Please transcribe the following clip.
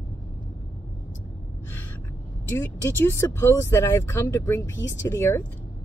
Did you suppose that I have come to bring peace to the earth?